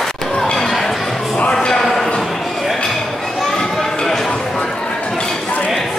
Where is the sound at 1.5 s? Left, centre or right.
Centre.